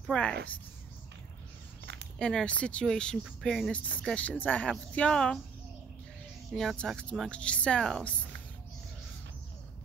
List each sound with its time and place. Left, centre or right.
0.1 s speech: centre
2.1 s speech: centre
3.4 s speech: centre
4.0 s speech: centre
6.5 s speech: centre
7.0 s speech: centre